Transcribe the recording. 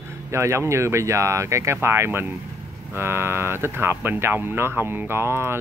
Do giống như bây giờ cái file mình tích hợp bên trong nó không có.